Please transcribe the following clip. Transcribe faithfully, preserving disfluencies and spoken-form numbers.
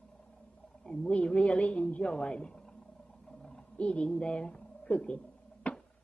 And we really enjoyed eating their cookie.